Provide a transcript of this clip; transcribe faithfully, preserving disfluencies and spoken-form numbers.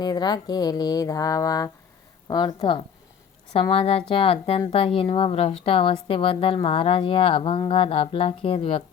निद्रा केली धावा. अर्थ, समाजाच्या अत्यंत हीन व भ्रष्ट अवस्थेबद्दल महाराज या अभंगात आपला खेद व्यक्त.